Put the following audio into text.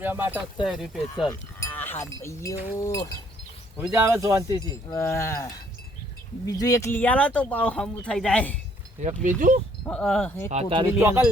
માટે જ છે એરી સ્પેશિયલ. આહા ભાઈઓ. હુઈ જા હવે શાંતિથી. વાહ. બીજું એક લઈ આલો તો પાવ હમું થઈ જાય. એક બીજું? હા, એક કોથળી હા, તારે લઈ આલો. ચોકન.